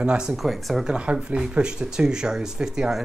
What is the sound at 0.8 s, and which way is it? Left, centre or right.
Speech, right.